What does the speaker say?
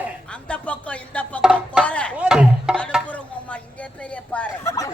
அந்த பக்கம் இந்த பக்கம் போற நடுப்புற உங்க அம்மா இந்த பெரிய பாறை.